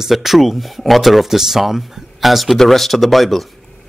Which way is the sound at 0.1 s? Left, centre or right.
Centre.